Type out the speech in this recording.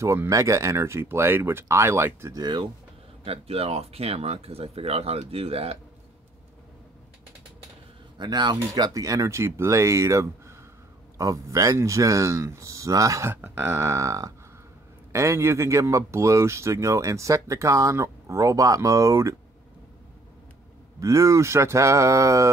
To a Mega Energy Blade, which I like to do. Got to do that off camera because I figured out how to do that. And now he's got the Energy Blade of Vengeance. And you can give him a blue signal. Insecticon Robot Mode. Blue Chateau.